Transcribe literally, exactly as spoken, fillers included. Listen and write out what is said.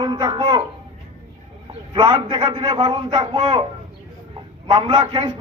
থাকবো, ফ্লাড দেখা দিলে ফারুন থাকবো, মামলা কেস।